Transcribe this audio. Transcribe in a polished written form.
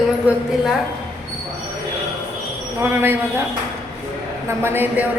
ಇವಾಗ ಗೊತ್ತಿಲ್ಲ, ನೋಡೋಣ. ಇವಾಗ ನಮ್ಮ ಮನೆ ದೇವರು.